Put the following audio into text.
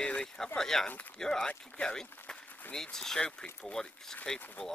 I've got your hand. You're alright, keep going. We need to show people what it's capable